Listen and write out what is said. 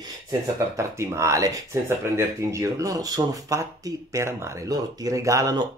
Senza trattarti male, senza prenderti in giro. Loro sono fatti per amare, loro ti regalano.